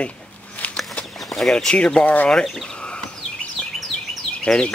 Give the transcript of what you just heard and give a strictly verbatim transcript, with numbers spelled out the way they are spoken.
I got a cheater bar on it, and it